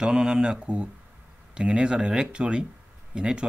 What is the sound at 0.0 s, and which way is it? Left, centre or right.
Speech, centre.